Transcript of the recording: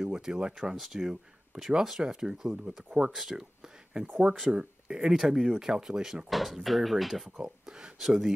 What the electrons do, but you also have to include what the quarks do. And quarks are, anytime you do a calculation of quarks, it's very, very difficult. So the